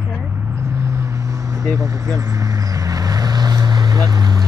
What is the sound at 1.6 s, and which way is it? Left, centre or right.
Speech, right.